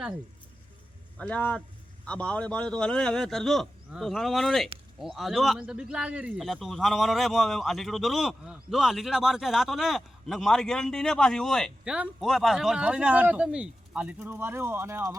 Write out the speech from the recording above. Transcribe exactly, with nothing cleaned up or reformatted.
અલ્યા આ બાવળે બાવળે તો હલે હવે તરજો તો સાનો માનો રે. હું આ જો મને તો બીક લાગે રહી છે. એટલે તું સાનો માનો રે, હું હવે આ લીટડું દોરું. જો આ લીટડા બાર છે રાતો ને નક મારી ગેરંટી ને પાછી હોય. કેમ? હોય પાછો થોડી થોડી ના હારતો. તમે આ લીટડું માર્યો અને.